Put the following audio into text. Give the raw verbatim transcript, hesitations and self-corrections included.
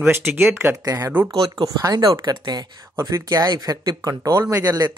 Investigate करते हैं, root cause को फाइंड आउट करते हैं और फिर क्या है, effective control measure लेते हैं।